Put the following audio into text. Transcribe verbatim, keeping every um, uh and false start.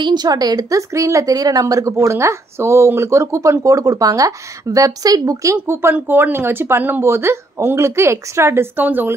ஸ்க்ரீன்ஷாட்டை எடுத்து ஸ்க்ரீனில் தெரிகிற நம்பருக்கு போடுங்க. ஸோ உங்களுக்கு ஒரு கூப்பன் கோடு கொடுப்பாங்க. Website booking coupon code நீங்கள் வச்சு பண்ணும்போது உங்களுக்கு எக்ஸ்ட்ரா டிஸ்கவுண்ட்ஸ் உங்களுக்கு.